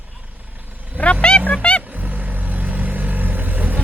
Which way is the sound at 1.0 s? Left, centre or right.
Left.